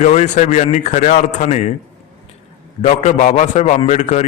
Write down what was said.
गवई साहेब यांनी खऱ्या अर्थाने डॉक्टर बाबासाहेब आंबेडकर.